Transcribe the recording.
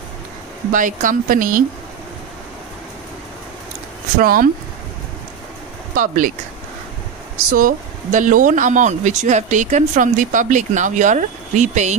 by company from public. So the loan amount which you have taken from the public, now you are repaying.